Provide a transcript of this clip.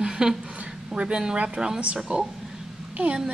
Ribbon wrapped around the circle. And